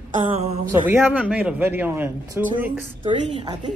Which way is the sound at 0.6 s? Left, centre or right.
Centre.